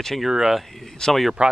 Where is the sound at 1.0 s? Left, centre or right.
Centre.